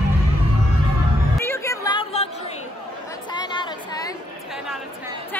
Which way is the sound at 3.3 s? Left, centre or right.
Centre.